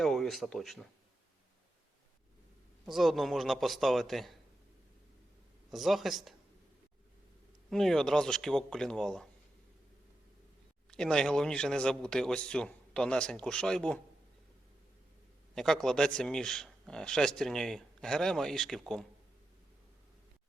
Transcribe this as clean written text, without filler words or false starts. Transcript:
Остаточно. Заодно можна поставити захист. Ну і одразу шківок колінвала. І найголовніше не забути ось цю тонесеньку шайбу, яка кладеться між шестернею ГРМ і шківком.